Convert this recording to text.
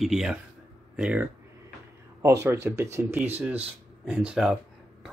PDF there. All sorts of bits and pieces and stuff.